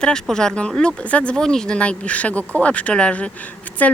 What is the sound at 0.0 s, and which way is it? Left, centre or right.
Speech, centre.